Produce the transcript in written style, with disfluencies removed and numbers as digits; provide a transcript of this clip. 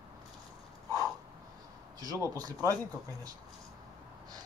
Тяжело после праздников, конечно.